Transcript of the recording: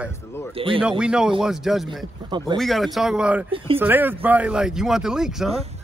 That's the Lord. We know it was judgment, but we got to talk about it. So they was probably like, you want the leaks, huh?